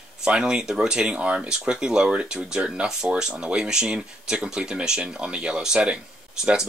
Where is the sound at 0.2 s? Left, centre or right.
Centre.